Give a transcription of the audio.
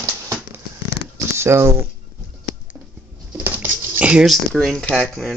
So, here's the green Pac-Man.